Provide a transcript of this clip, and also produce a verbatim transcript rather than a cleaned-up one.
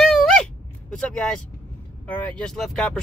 What's up, guys? All right, just left Copper.